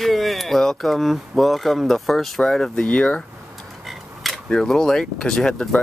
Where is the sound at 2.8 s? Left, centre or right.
Left.